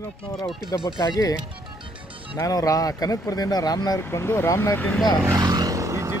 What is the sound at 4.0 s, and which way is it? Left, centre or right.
Speech, left.